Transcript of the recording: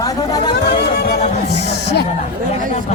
Raju Dada.